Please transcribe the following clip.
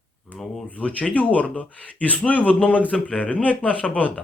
Ну, звучить гордо. Існує в одному екземплярі, ну як наша Богдан.